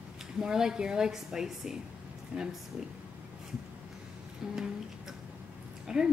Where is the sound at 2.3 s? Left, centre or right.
Right.